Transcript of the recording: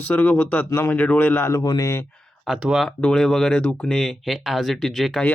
संसर्ग होतात ना, म्हणजे डोळे लाल होणे अथवा डोळे वगैरे दुखणे, हे as it is जे काही.